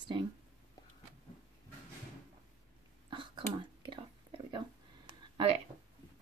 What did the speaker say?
Oh, come on, get off. There we go. Okay.